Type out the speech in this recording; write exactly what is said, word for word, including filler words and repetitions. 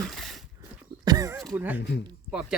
คุณฮะปลอบใจ